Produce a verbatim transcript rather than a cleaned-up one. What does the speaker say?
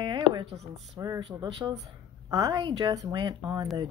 Hey, witches and spiritual dishes. I just went on the